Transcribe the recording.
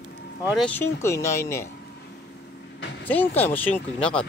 あれ、しゅんくんいないね。前回もしゅんくんいなかっ